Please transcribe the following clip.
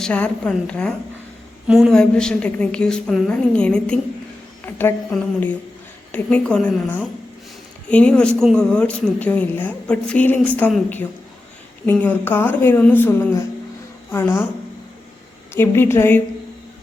Share பண்ணுறேன். மூணு vibration technique use பண்ணுனா நீங்கள் எனி அட்ராக்ட் பண்ண முடியும். டெக்னிக் ஒன்று என்னென்னா, யூனிவர்ஸ்க்கு உங்கள் வேர்ட்ஸ் முக்கியம் இல்லை, பட் ஃபீலிங்ஸ் தான் முக்கியம். நீங்கள் ஒரு கார் வேணும்னு சொல்லுங்கள், ஆனால் எப்படி ட்ரைவ்